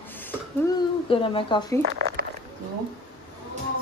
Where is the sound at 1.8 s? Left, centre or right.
Right.